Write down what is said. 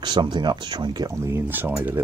Something up to try and get on the inside a little.